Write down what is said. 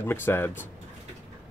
McSads.